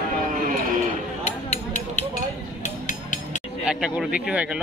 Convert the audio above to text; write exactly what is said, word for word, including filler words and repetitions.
একটা গরু বিক্রি হয়ে গেল।